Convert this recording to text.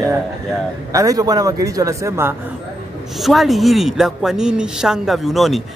Yeah. Anaitwa Bwana Makericho, anasema swali hili la kwa nini shanga viunoni.